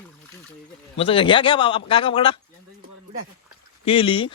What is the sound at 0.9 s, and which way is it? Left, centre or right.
A man's voice, centre.